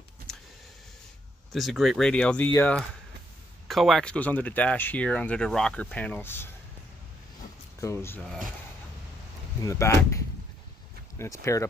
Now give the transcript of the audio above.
This is a great radio. The coax goes under the dash here, under the rocker panels. Goes in the back, and it's paired up.